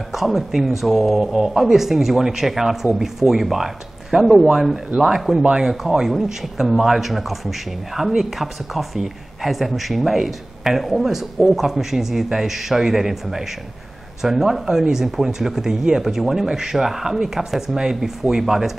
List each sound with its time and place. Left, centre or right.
0.1 s speech: centre